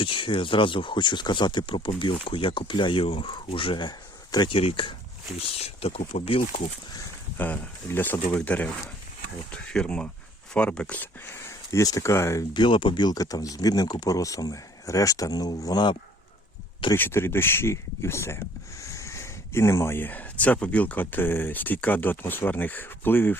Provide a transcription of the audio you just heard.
Зразу хочу сказати про побілку. Я купляю вже третій рік ось таку побілку для садових дерев. От фірма Farbex. Є така біла побілка там з мідним купоросом. Решта, ну, вона 3-4 дощі і все. І немає. Ця побілка от стійка до атмосферних впливів.